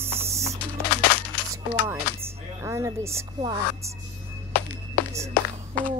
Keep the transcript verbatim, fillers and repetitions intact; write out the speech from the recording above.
Squads. I wanna be squads.